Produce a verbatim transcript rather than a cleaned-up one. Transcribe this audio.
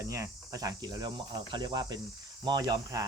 เนี่ยภาษาอังกฤษเราเรียกว่าเขาเรียกว่าเป็นหม้อย้อมคราม